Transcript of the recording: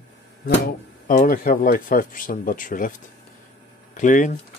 Now I only have like 5% battery left. Clean.